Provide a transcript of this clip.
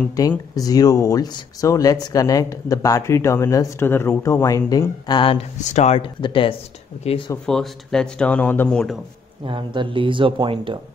Pointing 0 volts. So let's connect the battery terminals to the rotor winding and start the test. Okay, so first let's turn on the motor and the laser pointer.